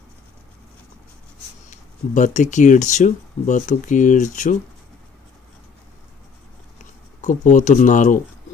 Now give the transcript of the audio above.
బతికీడ్చుకుపోతున్నారు.